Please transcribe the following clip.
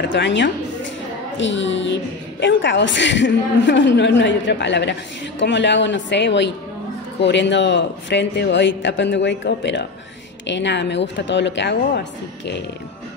Cuarto año y es un caos, no hay otra palabra. ¿Cómo lo hago? No sé, voy cubriendo frente, voy tapando hueco, pero nada, me gusta todo lo que hago, así que.